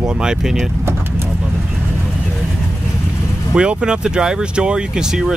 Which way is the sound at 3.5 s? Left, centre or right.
Centre.